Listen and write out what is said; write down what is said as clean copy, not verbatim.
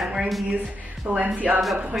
I'm wearing these Balenciaga.